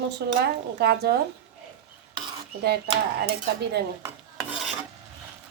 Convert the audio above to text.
মশলা, গাজর, এটা একটা আরেকটা বিরিয়ানি।